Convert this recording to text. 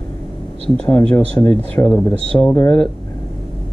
Sometimes you also need to throw a little bit of solder at it.